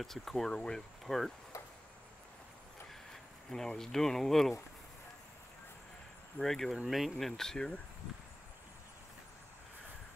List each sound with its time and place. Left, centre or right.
0.0 s speech: centre
2.9 s speech: centre
6.4 s speech: centre